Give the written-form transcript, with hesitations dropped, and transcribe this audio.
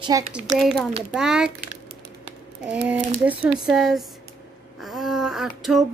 Check the date on the back. And this one says October.